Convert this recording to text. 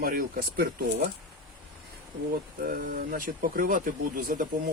Морилка спиртова. От, значить, покривати буду за допомогою.